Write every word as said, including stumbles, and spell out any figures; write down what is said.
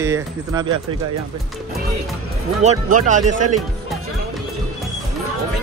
ये जितना भी अफ्रीका है यहाँ पे। What what are they selling?